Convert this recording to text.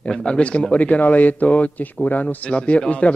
V anglickém originále je to těžkou ránu slabě.